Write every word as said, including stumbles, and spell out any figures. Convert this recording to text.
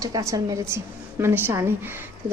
কাছাড় মেরেছি, মানে শানে। তো।